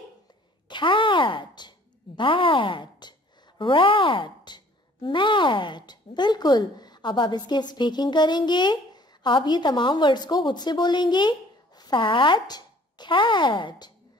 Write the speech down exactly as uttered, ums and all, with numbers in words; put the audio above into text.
Cat, bat, rat, mat. बिल्कुल। अब आप इसके स्पीकिंग करेंगे। आप ये तमाम वर्ड्स को खुद से बोलेंगे। Fat, cat.